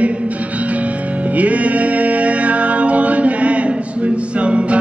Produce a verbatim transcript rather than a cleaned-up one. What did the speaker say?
Yeah, I wanna dance with somebody.